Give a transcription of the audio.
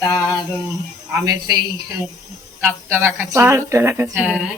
তার আমের সেই কাপটা রাখা ছিল। পাল্পটা রাখা ছিল। হ্যাঁ।